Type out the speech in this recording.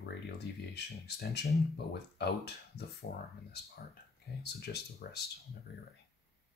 Radial deviation extension, but without the forearm in this part. Okay, so just the wrist whenever you're ready.